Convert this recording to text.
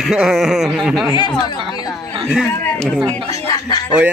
Eso es lo que yo Oye.